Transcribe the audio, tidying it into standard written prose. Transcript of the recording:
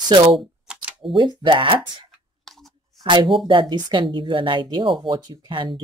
So with that, I hope that this can give you an idea of what you can do.